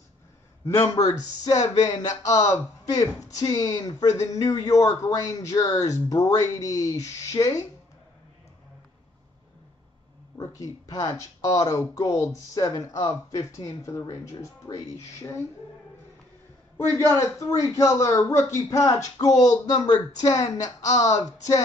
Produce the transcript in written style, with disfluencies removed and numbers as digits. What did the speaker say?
Numbered 7 of 15 for the New York Rangers, Brady Skjei. Rookie patch auto gold, 7 of 15 for the Rangers, Brady Skjei. We've got a three-color rookie patch gold, number 10 of 10.